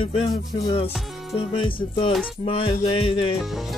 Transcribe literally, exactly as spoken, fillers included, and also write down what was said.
Thoughts, my lady.